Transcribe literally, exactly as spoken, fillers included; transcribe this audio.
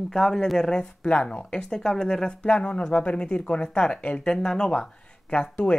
Cable de red plano. Este cable de red plano nos va a permitir conectar el Tenda Nova que actúe.